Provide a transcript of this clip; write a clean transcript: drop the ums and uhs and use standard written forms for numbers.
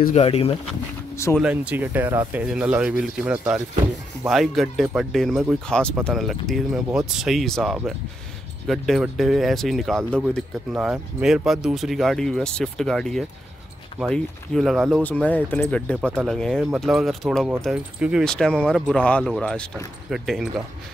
इस गाड़ी में 16 इंची के टायर आते हैं, जिन अलॉय व्हील की मैंने तारीफ़ की है भाई। गड्ढे पड्डे इनमें कोई ख़ास पता नहीं लगती, इसमें बहुत सही हिसाब है। गड्ढे वड्ढे ऐसे ही निकाल दो, कोई दिक्कत ना है। मेरे पास दूसरी गाड़ी हुई है, स्विफ्ट गाड़ी है भाई, ये लगा लो, उसमें इतने गड्ढे पता लगे हैं, मतलब अगर थोड़ा बहुत है, क्योंकि इस टाइम हमारा बुरा हाल हो रहा है इस टाइम गड्ढे इनका।